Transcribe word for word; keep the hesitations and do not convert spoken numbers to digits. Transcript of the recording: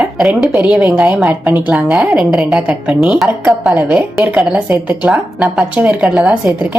ரெண்டு பெரிய வெங்காயம் ஆட் பண்ணிக்கலாங்க. ரெண்டு ரெண்டா கட் பண்ணி அரைக்கப் அளவு வேர்க்கடலை சேர்த்துக்கலாம். நான் பச்சை வேர்க்கடலை தான் சேர்த்திருக்கேன்.